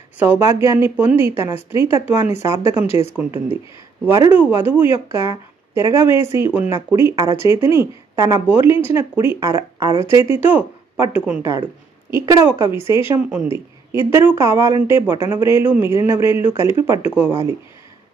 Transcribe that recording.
సౌభాగ్యాన్ని పొంది తన స్త్రీతత్వాన్ని సార్థకం చేసుకుంటుంది. వరుడు వధువు యొక్క తిరగవేసి ఉన్న కుడి అరచేతిని తన బోర్లించిన కుడి అరచేతితో పట్టుకుంటాడు. ఇక్కడ ఒక విశేషం ఉంది. ఇద్దరూ కావాలంటే బొటన వ్రేలు మిగిలిన వ్రేళ్ళు కలిపి పట్టుకోవాలి.